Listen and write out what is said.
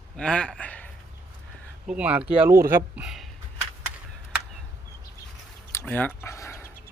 นะฮะ ลูกหมากเกียร์รูดครับ เนี่ย